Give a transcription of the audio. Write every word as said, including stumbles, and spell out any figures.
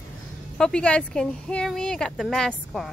Hope you guys can hear me. I got the mask on.